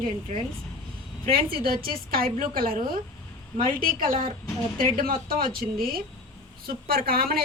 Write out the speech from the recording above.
చేయండి friends. Friends, ఇది వచ్చి sky blue colour, multi colour thread మొత్తం వచ్చింది. Super combination.